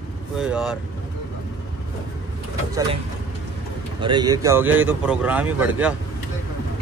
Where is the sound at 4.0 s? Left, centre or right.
Centre.